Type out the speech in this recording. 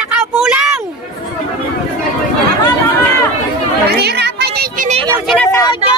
Nakaupo lang! Paghirapan niyo yung sinasahod niyo!